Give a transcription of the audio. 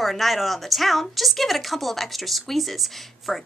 For a night out on the town, just give it a couple of extra squeezes for a